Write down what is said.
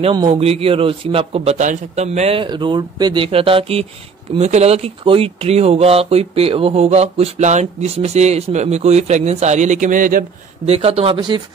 ना मोगरे की और रोज की मैं आपको बता नहीं सकता। मैं रोड पे देख रहा था कि मेरे को लगा कि कोई ट्री होगा, कोई वो होगा कुछ प्लांट जिसमें से इसमें मेरे को ये फ्रेग्रेंस आ रही है, लेकिन मैंने जब देखा तो वहाँ पे सिर्फ।